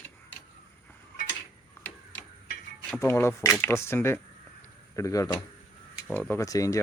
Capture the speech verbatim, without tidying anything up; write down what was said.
അപ്പോൾ നമ്മളെ ഫുട്ട് റെസ്റ്റിന്റെ എടുക്കുക കേട്ടോ. അപ്പോൾ ഇതൊക്കെ ചേഞ്ച്.